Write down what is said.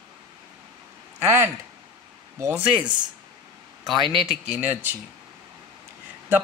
and possess kinetic energy. The